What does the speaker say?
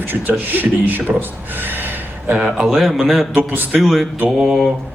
Співчуття щиріші просто. Але мене допустили до.